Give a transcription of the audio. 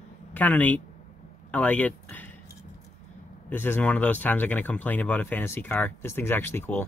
Kind of neat. I like it. This isn't one of those times I'm going to complain about a fantasy car. This thing's actually cool.